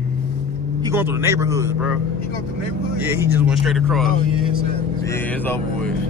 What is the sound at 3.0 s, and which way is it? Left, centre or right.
Speech, centre.